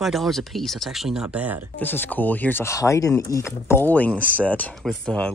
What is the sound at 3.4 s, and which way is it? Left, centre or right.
Speech, left.